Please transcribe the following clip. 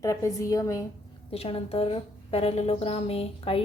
Trapezium आहे, त्याच्यानंतर पॅरेललोग्राम आहे, काईट.